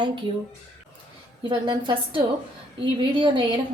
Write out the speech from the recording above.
Thank you. ಇವಾಗ ನಾನು first ಈ ವಿಡಿಯೋನ ಏನಕ್ಕೆ